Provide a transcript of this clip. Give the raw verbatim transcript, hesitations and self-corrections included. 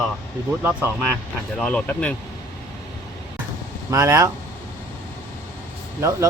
ต่อ reboot รอบ สอง มาอ่ะเดี๋ยวรอโหลดแป๊บนึง มาแล้ว แล้วแล้ว